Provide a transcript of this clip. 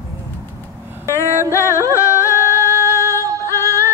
And the home.